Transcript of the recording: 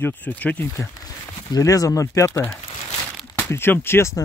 Идет все четенько. Железо 0,5. Причем честно.